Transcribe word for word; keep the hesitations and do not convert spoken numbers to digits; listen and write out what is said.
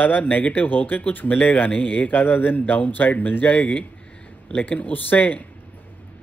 ज़्यादा नेगेटिव होके कुछ मिलेगा नहीं, एक आधा दिन डाउन साइड मिल जाएगी, लेकिन उससे।